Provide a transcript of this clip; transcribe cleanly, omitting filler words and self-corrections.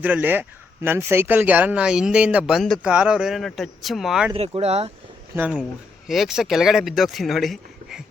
ಇದರಲ್ಲಿ ನನ್ನ ಸೈಕಲ್ಗೆ ಯಾರನ್ನ ಹಿಂದೆಯಿಂದ ಬಂದು ಕಾರವ್ರು ಏನನ್ನ ಟಚ್ ಮಾಡಿದ್ರೆ ಕೂಡ ನಾನು ಏಕ್ಸ ಕೆಳಗಡೆ ಬಿದ್ದೋಗ್ತೀನಿ ನೋಡಿ.